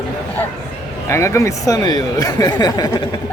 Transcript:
ഞങ്ങൾക്ക് മിസ്സാണ് ചെയ്യുന്നത്.